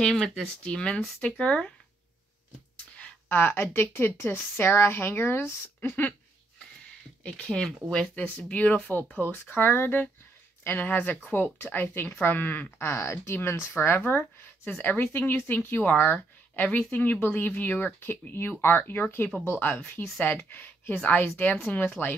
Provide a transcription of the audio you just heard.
Came with this demon sticker. Addicted to Sarah Hangers. It came with this beautiful postcard, and it has a quote, I think, from Demons Forever. It says, "Everything you think you are, everything you believe you're capable of," he said, his eyes dancing with life.